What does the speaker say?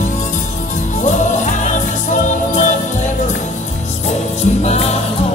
Oh, how this old love letter spoke to my heart.